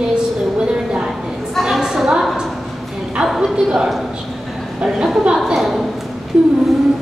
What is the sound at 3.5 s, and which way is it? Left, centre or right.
A man's voice, centre.